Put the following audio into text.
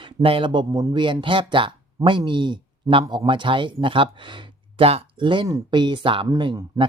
ในระบบหมุนเวียนแทบจะไม่มีนำออกมาใช้นะครับ จะเล่นปี 31นะ